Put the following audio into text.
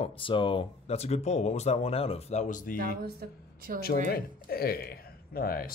So that's a good pull. What was that one out of? That was the Chilling Reign. Hey, nice.